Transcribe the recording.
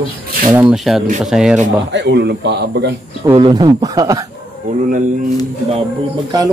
Wala masyadong pasahero ba? Ay, ulo ng paa bagan. Ulo ng paa. Ulo ng baboy. Magkano?